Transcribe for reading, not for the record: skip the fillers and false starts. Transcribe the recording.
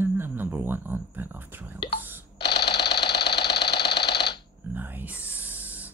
And I'm number 1 on Path of Trials. Nice.